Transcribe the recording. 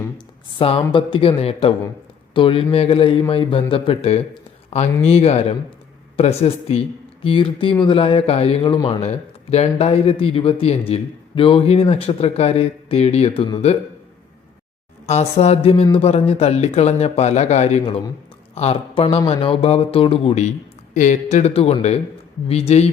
സാമ്പത്തിക നേട്ടവും തൊഴിൽ മേഖലയുമായി ബന്ധപ്പെട്ട് അംഗീകാരം, പ്രശസ്തി, കീർത്തി മുതലായ കാര്യങ്ങളുമാണ് 2025-ൽ രോഹിണി നക്ഷത്രക്കാരെ തേടിയെത്തുന്നത്. അസാധ്യമെന്ന് പറഞ്ഞ് തള്ളിക്കളഞ്ഞ പല കാര്യങ്ങളും അർപ്പണ മനോഭാവത്തോടുകൂടി ഏറ്റെടുത്തുകൊണ്ട് വിജയി.